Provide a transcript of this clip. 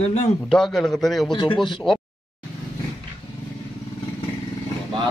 Lang. Mudaga lang ka tani ubos-ubos.